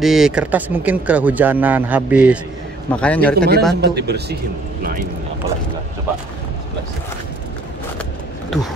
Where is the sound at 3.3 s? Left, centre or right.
Right.